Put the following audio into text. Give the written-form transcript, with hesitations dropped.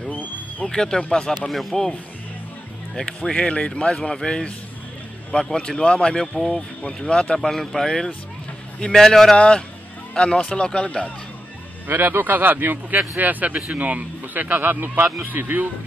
O que eu tenho que passar para meu povo é que fui reeleito mais uma vez para continuar mais meu povo, continuar trabalhando para eles e melhorar a nossa localidade. Vereador Casadinho, por que é que você recebe esse nome? Você é casado no padre, no civil.